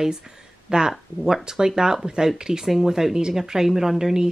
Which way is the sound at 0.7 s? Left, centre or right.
Centre.